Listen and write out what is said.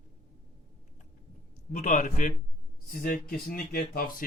Bu tarifi size kesinlikle tavsiye.